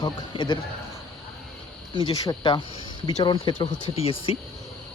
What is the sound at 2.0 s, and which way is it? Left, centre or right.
Speech, centre.